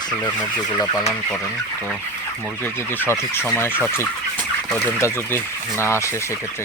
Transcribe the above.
আসলে মুরগিগুলো পালন করেন, তো মুরগির যদি সঠিক সময়ে সঠিক ওজনটা যদি না আসে, সেক্ষেত্রে।